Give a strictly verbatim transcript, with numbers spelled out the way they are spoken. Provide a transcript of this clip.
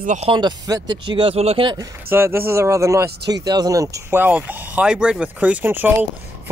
The Honda Fit that you guys were looking at. So this is a rather nice two thousand twelve hybrid with cruise control.